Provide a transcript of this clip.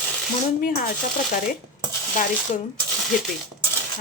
म्हणून मी हा अशा प्रकारे बारीक करून घेते.